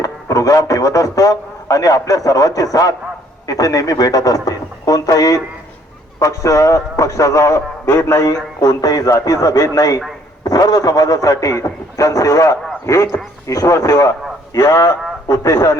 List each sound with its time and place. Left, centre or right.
0.0 s a man's voice: left